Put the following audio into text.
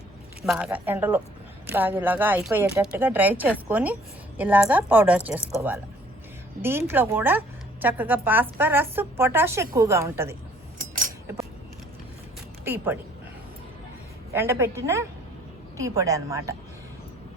బాగా ఎండలో బాగా ఇలాగా అయిపోయేటట్టుగా డ్రై చేసుకొని ఇలాగా పౌడర్ చేసుకోవాలి. దీంట్లో కూడా చక్కగా ఫాస్ఫరస్, పొటాష్ ఎక్కువగా ఉంటుంది. టీ పొడి, ఎండబెట్టిన టీ పొడి అన్నమాట.